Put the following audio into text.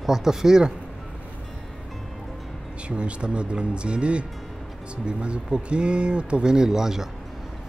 Quarta-feira. Deixa eu ver onde está meu dronezinho ali. Subir mais um pouquinho. Tô vendo ele lá já.